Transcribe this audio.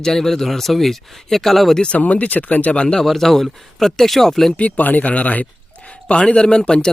जानेवारी 2026 या कालावधीत संबंधित शेतकऱ्यांच्या बांधावर जाऊन प्रत्यक्ष ऑफलाईन पीक पाहणी करणार आहेत. पाहणी दरम्यान पंचनामा.